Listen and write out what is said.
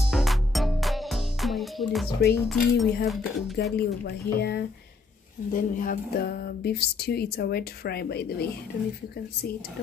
My food is ready. We have the ugali over here, and then we have the beef stew. It's a wet fry, by the way. I don't know if you can see it.